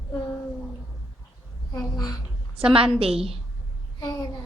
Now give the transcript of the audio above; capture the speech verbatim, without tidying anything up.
Mm, wala. Sa Monday? Meron.